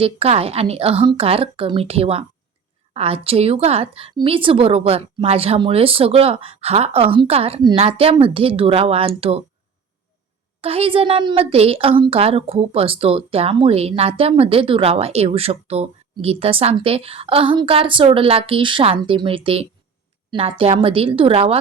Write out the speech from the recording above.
काय आणि अहंकार कमी ठेवा. आजच्या युगात मीच बरोबर, माझ्यामुळे सगळं हा अहंकार नात्यामध्ये दुरावा आणतो. काही जणांमध्ये अहंकार खूप असतो, त्यामुळे नात्यामध्ये दुरावा येऊ शकतो. गीता सांगते, अहंकार सोडला की शांती मिळते, नात्यामधील दुरावा.